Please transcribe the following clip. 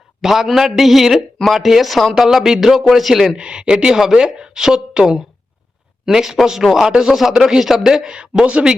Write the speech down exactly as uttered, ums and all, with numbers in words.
ভাগনাডিহির মাঠে সাঁওতালরা বিদ্রোহ করেছিলেন, এটি হবে সত্য। নেক্সট প্রশ্ন, আঠেরোশো সতেরো খ্রিস্টাব্দে বসু।